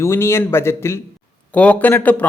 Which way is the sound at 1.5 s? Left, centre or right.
Centre.